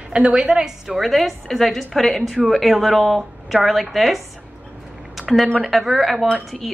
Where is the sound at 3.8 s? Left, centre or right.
Centre.